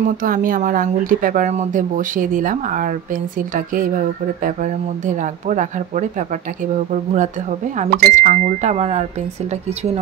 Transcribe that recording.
মতো আমি আমার আঙ্গুলটি পেপারের মধ্যে বসিয়ে দিলাম আর পেন্সিলটাকে এইভাবে করে পেপারের মধ্যে রাখবো। রাখার পরে পেপারটাকে এভাবে করে ঘোরাতে হবে। আমি জাস্ট আঙুলটা আমার আর পেন্সিলটা কিছুই।